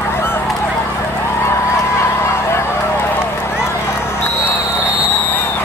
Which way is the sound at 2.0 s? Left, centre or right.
Left.